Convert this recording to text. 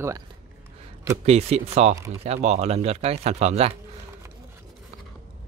Các bạn, cực kỳ xịn sò. Mình sẽ bỏ lần lượt các cái sản phẩm ra.